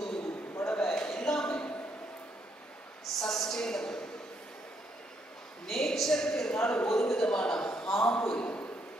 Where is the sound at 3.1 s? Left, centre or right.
Centre.